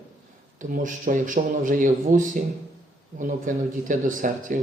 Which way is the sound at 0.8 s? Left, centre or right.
Right.